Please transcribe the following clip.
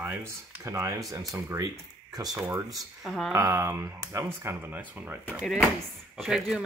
Knives and some great swords. That one's kind of a nice one right there. It is. Okay. Should I do them